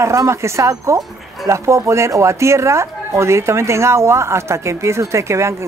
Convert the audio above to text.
Las ramas que saco las puedo poner o a tierra o directamente en agua hasta que empiece ustedes que vean.